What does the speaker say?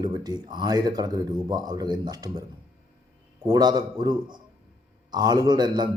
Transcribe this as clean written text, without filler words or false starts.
പറ്റി ആയിരക്കണക്കിന് രൂപ അവരുടെ കയ്യിൽ നഷ്ടം വരുന്നു. കൂടാതെ ഒരു ആളുകളുടെ എല്ലാം.